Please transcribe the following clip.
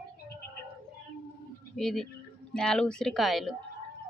ఇది నేల ఉసిరికాయలు.